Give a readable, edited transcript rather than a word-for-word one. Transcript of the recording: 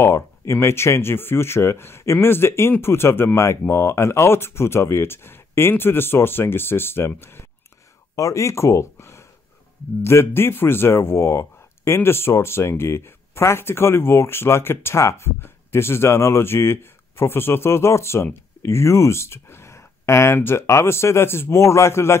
It may change in future. It means the input of the magma and output of it into the Svartsengi system are equal. The deep reservoir in the Svartsengi practically works like a tap. This is the analogy Professor Thordarson used. And I would say that it's more likely like